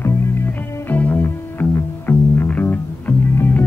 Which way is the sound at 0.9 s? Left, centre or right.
Left.